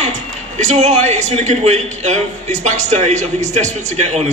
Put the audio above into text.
It's all right. It's been a good week. He's backstage. I think he's desperate to get on.